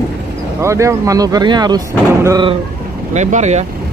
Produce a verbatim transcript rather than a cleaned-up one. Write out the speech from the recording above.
Kalau dia manuvernya harus benar-benar lebar ya.